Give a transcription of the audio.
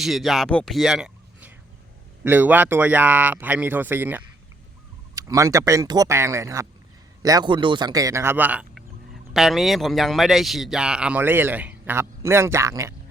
ฉีดยาพวกเพี้ยเนี่ย หรือว่าตัวยาไพมีโทซีนเนี่ย มันจะเป็นทั่วแปลงเลยนะครับ แล้วคุณดูสังเกตนะครับว่า แปลงนี้ผมยังไม่ได้ฉีดยาอาร์มอเล่เลยนะครับ เนื่องจากเนี่ย